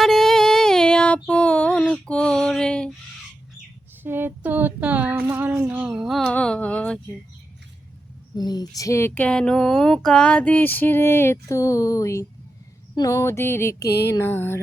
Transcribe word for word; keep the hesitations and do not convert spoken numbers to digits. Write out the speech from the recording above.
যারে আপন করে সে তো তামার নয়। মিছে কেন কাঁদিস রে তুই নদীর কিনারায়।